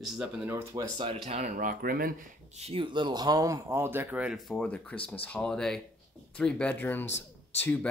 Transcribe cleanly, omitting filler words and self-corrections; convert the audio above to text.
This is up in the northwest side of town in Rockrimmon. Cute little home, all decorated for the Christmas holiday. 3 bedrooms, 2